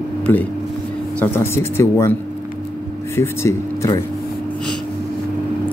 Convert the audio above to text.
Play. Chapter 61, 53.